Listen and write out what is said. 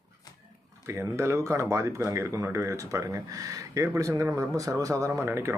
இப்போ எந்த அளவுக்கான பாதிப்புகள் அங்கே இருக்குன்னு யோசிச்சு பாருங்கள். ஏர் பொல்யூஷனுக்கு நம்ம ரொம்ப சர்வசாதாரணமாக நினைக்கிறோம்.